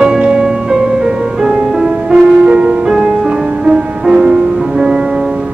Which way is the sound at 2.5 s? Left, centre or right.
Right.